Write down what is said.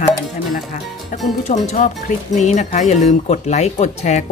านใช่ไหมล่ะคะ ถ้าคุณผู้ชมชอบคลิปนี้นะคะ อย่าลืมกดไลค์กดแชร์